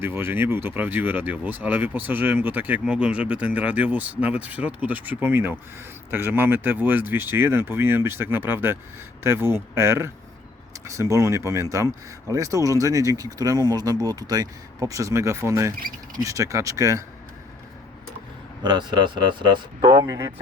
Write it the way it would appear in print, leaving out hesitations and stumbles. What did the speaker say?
Radiowozie. Nie był to prawdziwy radiowóz, ale wyposażyłem go tak, jak mogłem, żeby ten radiowóz nawet w środku też przypominał. Także mamy TWS 201, powinien być tak naprawdę TWR. Symbolu nie pamiętam, ale jest to urządzenie, dzięki któremu można było tutaj poprzez megafony i szczekaczkę raz, raz, raz, raz. To milicja.